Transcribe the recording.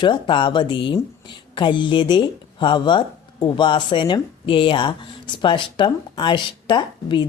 താവതീം കല്യതേ ഭവത് ഉപാസനം യയാ സ്പഷ്ടം അഷ്ടവിധ.